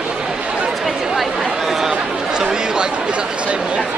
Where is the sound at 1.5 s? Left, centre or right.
Centre.